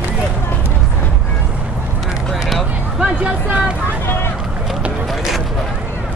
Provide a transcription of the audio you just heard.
Come on, Joseph.